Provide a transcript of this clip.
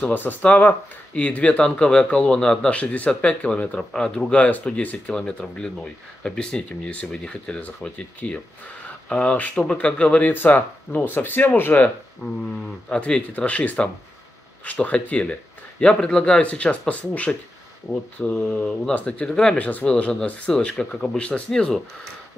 Состава и две танковые колонны, одна 65 километров, а другая 110 километров длиной. Объясните мне, если вы не хотели захватить Киев. А чтобы, как говорится, ну, совсем уже ответить рашистам, что хотели, я предлагаю сейчас послушать, вот у нас на Телеграме сейчас выложена ссылочка, как обычно, снизу.